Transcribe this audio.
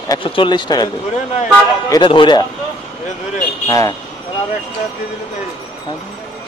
140 টাকা দিয়ে। এটা ধরে। হ্যাঁ।